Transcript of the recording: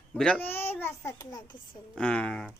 বিড়াল? এই বাসাত লাগিছিল। হ্যাঁ।